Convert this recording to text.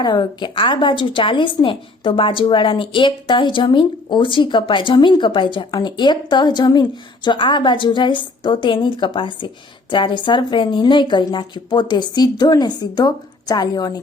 આવ્યો કે આ બાજુ ચાલીશ ને તો બાજુવાળાની એક તહ જમીન ઓછી કપાય, જમીન કપાઈ જાય અને એક તહ જમીન જો આ બાજુ રહીશ તો તેની જ કપાશે. ત્યારે સર્પે નિર્ણય કરી નાખ્યો, પોતે સીધો ને સીધો ચાલ્યો અને